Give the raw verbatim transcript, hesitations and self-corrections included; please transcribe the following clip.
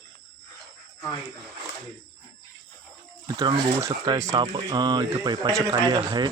मित्रांनो, बघू शकताय, साप अ, इथं पैपाच्या खाली आहे.